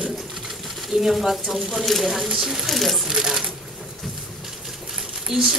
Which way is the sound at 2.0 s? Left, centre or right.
Centre.